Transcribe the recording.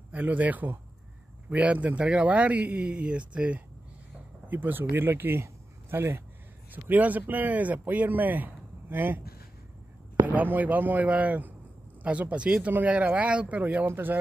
Ahí lo dejo. Voy a intentar grabar y pues subirlo aquí. Sale. Suscríbanse, plebes, apóyenme. Ahí vamos, ahí vamos, ahí va. Paso a pasito, no había grabado, pero ya voy a empezar.